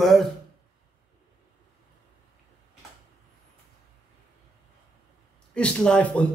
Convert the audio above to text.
Earth? Is life on